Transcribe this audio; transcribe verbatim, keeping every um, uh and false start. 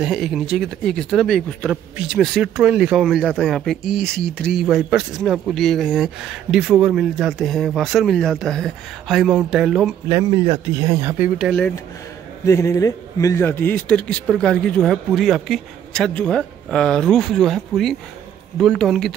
हैं, एक नीचे की, एक इस तरफ, एक उस तरफ। बीच में सिट्रोएन लिखा हुआ मिल जाता है। यहाँ पे ई सी थ्री वाइपर्स इसमें आपको दिए गए हैं, डिफोगर मिल जाते हैं, वाशर मिल जाता है, high mount tail lamp मिल जाती है, यहाँ पे भी टेल लाइट देखने के लिए मिल जाती है। इस तरह इस प्रकार की जो है पूरी आपकी छत जो है, रूफ जो है पूरी डुअल टोन की।